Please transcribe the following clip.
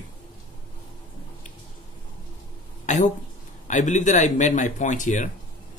I believe that I made my point here.